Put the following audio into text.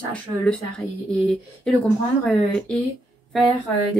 Sache le faire et le comprendre et faire des